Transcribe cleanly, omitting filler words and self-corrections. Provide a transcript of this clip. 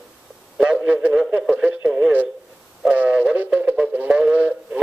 Now, you've been wrestling for 15 years. What do you think about the modern